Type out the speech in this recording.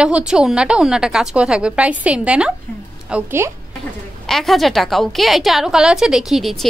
এটা হচ্ছে ওড়নাটা, ওড়নাটা কাজ করা থাকবে। প্রাইস সেম তাই না? ওকে, 1000 টাকা। ওকে, এটা আরো কালার আছে দেখিয়ে দিচ্ছি।